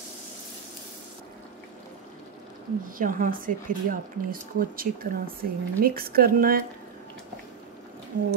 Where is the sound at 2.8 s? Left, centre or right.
Right.